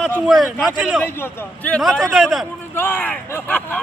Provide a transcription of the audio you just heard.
નાચવું હોય નાચી લો. નાચો તો. થાય.